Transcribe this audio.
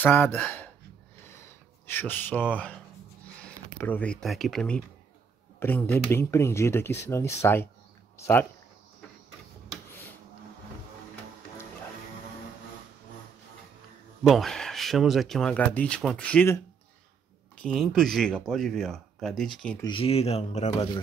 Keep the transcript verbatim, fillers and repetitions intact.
Deixa eu só aproveitar aqui pra mim prender bem prendido aqui, senão ele sai, sabe? Bom, achamos aqui um H D de quanto giga? quinhentos gigas, pode ver, ó. H D de quinhentos gigas, um gravador.